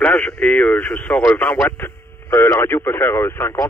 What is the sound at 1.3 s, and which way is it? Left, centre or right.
Speech, left.